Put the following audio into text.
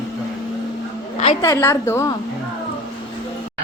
ಆಯ್ತಾ ಎಲ್ಲಾರ್ದು?